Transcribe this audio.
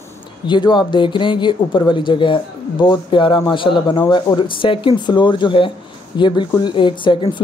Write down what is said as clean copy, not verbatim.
ये जो आप देख रहे हैं ये ऊपर वाली जगह है, बहुत प्यारा माशाल्लाह बना हुआ है। और सेकंड फ्लोर जो है ये बिल्कुल एक सेकंड।